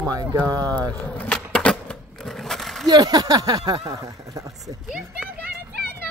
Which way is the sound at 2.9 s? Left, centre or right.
Right.